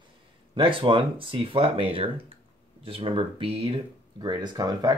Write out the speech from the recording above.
Next one, C flat major. Just remember bead, greatest common factor.